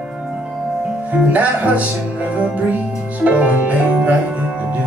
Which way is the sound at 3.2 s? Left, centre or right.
Right.